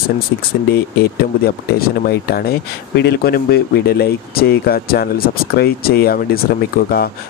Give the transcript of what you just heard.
6ന്റെ ഏറ്റവും പുതിയ അപ്ഡേഷനുമായിട്ടാണ്. വീഡിയോയ്ക്ക് മുൻപ് വീഡിയോ ലൈക്ക് ചെയ്യുക, ചാനൽ സബ്സ്ക്രൈബ് ചെയ്യാൻ വേണ്ടി ശ്രമിക്കുക.